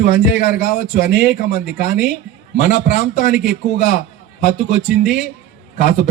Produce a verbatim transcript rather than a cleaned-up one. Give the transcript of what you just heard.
అంజయ్య గారు కావచ్చు, అనేక మంది. కానీ మన ప్రాంతానికి ఎక్కువగా హత్తుకొచ్చింది కాసు.